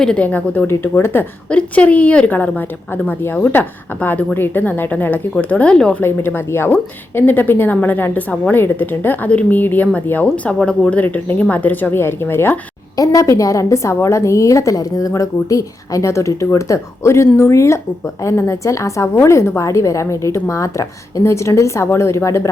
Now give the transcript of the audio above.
പിന്നെ തേങ്ങാക്കൊത്ത് കൂടി ഇട്ട് കൊടുത്ത് ഒരു ചെറിയൊരു കളർ മാറ്റം അത് മതിയാവും കേട്ടോ. അപ്പോൾ അതും കൂടി ഇട്ട് നന്നായിട്ടൊന്ന് ഇളക്കി കൊടുത്തോളൂ. ലോ ഫ്ലെയിമിൽ മതിയാവും. എന്നിട്ട് പിന്നെ നമ്മൾ 2 സവോള എടുത്തിട്ടുണ്ട്. അതൊരു മീഡിയം മതിയാവും. സവോള കൂടുതൽ ഇട്ടിട്ടുണ്ടെങ്കിൽ മധുര ചൊവയായിരിക്കും വരിക. എന്നാൽ പിന്നെ ആ 2 സവോള നീളത്തിലരിഞ്ഞതും കൂടെ കൂട്ടി അതിന്റെ അകത്തോട്ട് ഇട്ട് കൊടുത്ത് ഒരു നുള്ള ഉപ്പ്, അതെന്നു വെച്ചാൽ ആ സവോള ഒന്ന് വാടി വരാൻ വേണ്ടിയിട്ട് മാത്രം. എന്ന് വെച്ചിട്ടുണ്ടെങ്കിൽ സവോള ഒരുപാട്